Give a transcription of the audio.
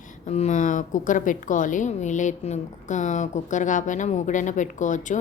Cooker పెట్టుకోవాలి. వీలైతే cooker కాకపోయినా మూకుడైనా పెట్టుకోవచ్చు.